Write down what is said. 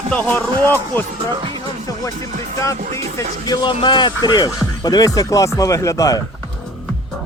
Того року з пробігом всього 70 тисяч кілометрів. Подивись, як класно виглядає.